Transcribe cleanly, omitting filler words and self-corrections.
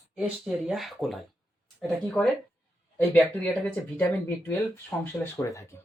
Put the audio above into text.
এস্টেরিয়া কোলাই। এটা কি করে? এই ব্যাকটেরিয়াটা হচ্ছে ভিটামিন B12 সংশ্লেষ করে থাকে।